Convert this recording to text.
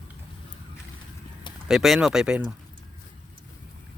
Paypayin mo, paypayin mo.